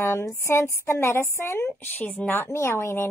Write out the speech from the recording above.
Since the medicine, she's not meowing.